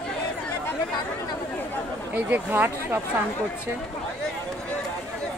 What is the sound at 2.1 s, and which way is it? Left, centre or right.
Speech, right.